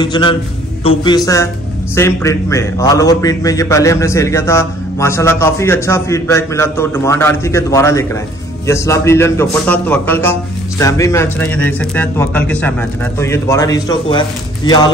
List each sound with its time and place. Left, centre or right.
0.0 s a man's voice: centre